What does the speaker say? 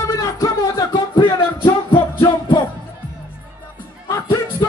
Me not come out and come play them jump up, jump up. A Kingston.